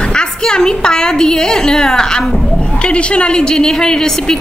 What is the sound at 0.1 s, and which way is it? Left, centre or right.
A woman's voice, centre.